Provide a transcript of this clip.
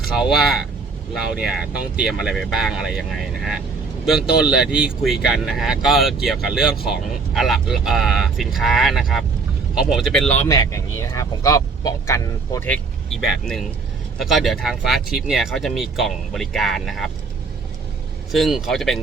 เขาว่าเราเนี่ยต้องเตรียมอะไรไปบ้างอะไรยังไงนะฮะเบื้องต้นเลยที่คุยกันนะฮะก็เกี่ยวกับเรื่องของอะไร สินค้านะครับของผมจะเป็นล้อแม็กอย่างนี้นะครับผมก็ป้องกัน protect อีกแบบหนึ่งแล้วก็เดี๋ยวทางฟาสชิปเนี่ยเขาจะมีกล่องบริการนะครับ ซึ่งเขาจะเป็น